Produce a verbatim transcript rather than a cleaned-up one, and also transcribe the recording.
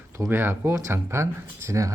도배하고 장판 진행.